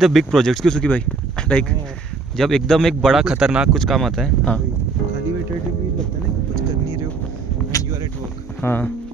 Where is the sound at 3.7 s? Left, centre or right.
Centre.